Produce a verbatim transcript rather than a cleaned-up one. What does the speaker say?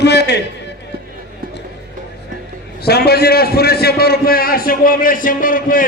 रुपये. संभाजी राजपुरे शंभर रुपये, अशोक वाबळे शंभर रुपये.